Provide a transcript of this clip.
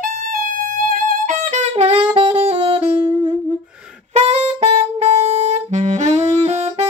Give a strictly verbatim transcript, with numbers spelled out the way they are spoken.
(no speech)